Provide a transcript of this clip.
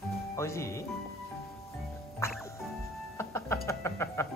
おいしい？